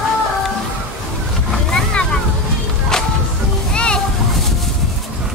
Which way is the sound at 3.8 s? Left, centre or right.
Centre.